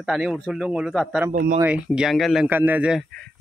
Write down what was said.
Tani ursuldung, ngolu to attaram bommangai, gíyangge léngkanné je.